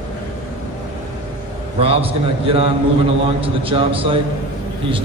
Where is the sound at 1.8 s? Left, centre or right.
Centre.